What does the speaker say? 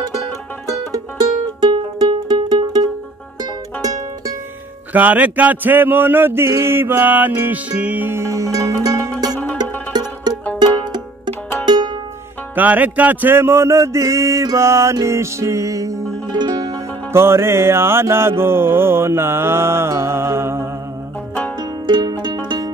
কার কাছে মন দিবানিশি, কার কাছে মন দিবানিশি করে আনা গোনা।